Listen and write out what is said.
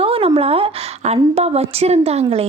நம்மளை அன்பாக வச்சுருந்தாங்களே.